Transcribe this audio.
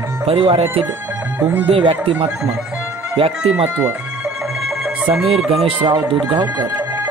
परिवारातील उमदे व्यक्तिमत्व समीर गणेशराव दुधगावकर.